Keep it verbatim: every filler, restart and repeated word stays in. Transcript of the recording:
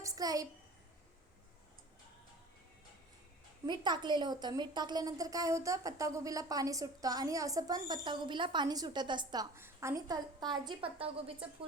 Subscribe. मीठ टाकलेलं होतं. मीठ टाकल्यानंतर काय होतं, पत्तागोबीला पाणी सुटतं आणि असं पण पत्तागोबीला पाणी सुटत असतं आणि त ताजी पत्तागोबीचं फूल.